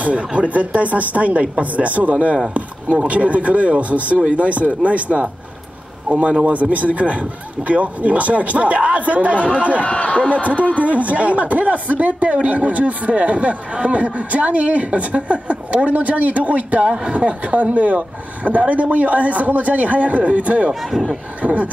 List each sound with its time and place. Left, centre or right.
0.0 s a man's voice: right
6.4 s a man's voice: right
9.8 s speech: left
10.8 s a man's voice: right
20.9 s speech: centre
21.4 s a man's voice: right